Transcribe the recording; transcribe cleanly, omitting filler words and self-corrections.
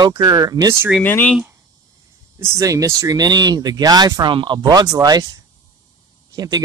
Joker Mystery Mini. This is a Mystery Mini, the guy from A Bug's Life. Can't think